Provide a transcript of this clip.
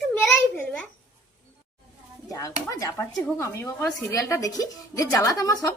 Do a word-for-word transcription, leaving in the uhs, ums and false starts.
মেরেই ফেলবে। যা বাবা যা পাচ্ছে হোক, আমি বাবা সিরিয়ালটা দেখি, যে জ্বালাতে আমার সব।